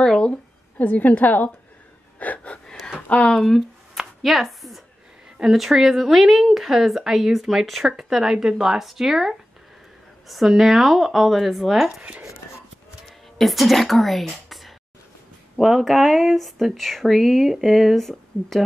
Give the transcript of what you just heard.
World, as you can tell. Yes. And the tree isn't leaning because I used my trick that I did last year. So now all that is left is to decorate. Well, guys, the tree is done.